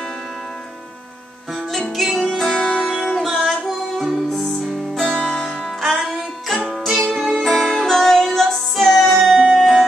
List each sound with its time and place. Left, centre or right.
2.1 s music: centre
3.2 s music: centre
5.2 s music: centre
5.8 s music: centre
7.2 s music: centre